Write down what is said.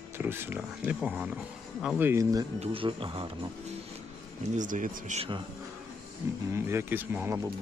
Труселя. Непогано, але і не дуже гарно. Мені здається, що якість могла б.